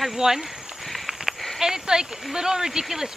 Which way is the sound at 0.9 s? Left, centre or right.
Centre.